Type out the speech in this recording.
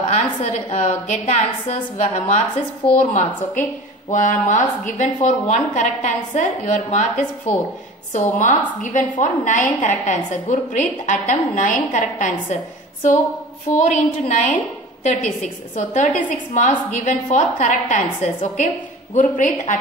Answer, get the answers, marks is 4 marks. Okay, marks given for one correct answer, your mark is 4. So marks given for 9 correct answer. Gurpreet attempt 9 correct answer. So 4 into 9, 36. So 36 marks given for correct answers. Okay, Gurpreet.